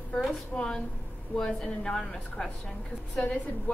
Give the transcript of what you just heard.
First one was an anonymous question. So they said,